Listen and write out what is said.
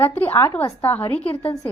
रात्री 8 वाजता हरिकीर्तन.